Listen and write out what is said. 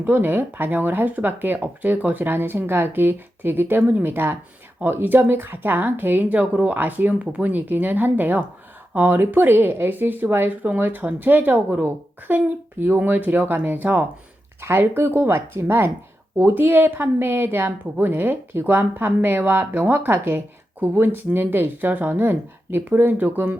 정도는 반영을 할 수밖에 없을 것이라는 생각이 들기 때문입니다. 이 점이 가장 개인적으로 아쉬운 부분이기는 한데요. 리플이 SEC와의 소송을 전체적으로 큰 비용을 들여가면서 잘 끌고 왔지만 ODL 판매에 대한 부분을 기관 판매와 명확하게 구분 짓는 데 있어서는 리플은 조금